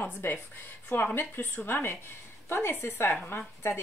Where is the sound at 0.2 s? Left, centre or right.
Left.